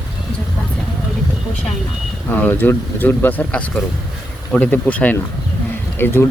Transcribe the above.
Jute বাঁচা ওটি তো পোষায় না। ও, জুট বাছার কাজ করো, ওটাতে পোষায় না। এই জুট।